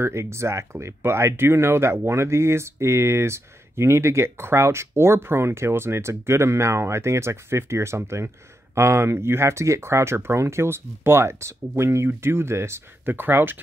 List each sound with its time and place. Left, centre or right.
0.0 s speech: right